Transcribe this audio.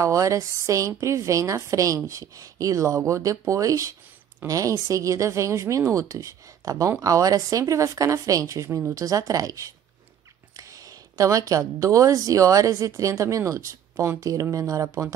A hora sempre vem na frente e logo depois, né, em seguida vem os minutos, tá bom? A hora sempre vai ficar na frente, os minutos atrás. Então, aqui, ó, 12 horas e 30 minutos. Ponteiro menor aponta.